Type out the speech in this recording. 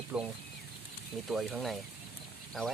ลง มีตัวอยู่ข้างใน เอาไว้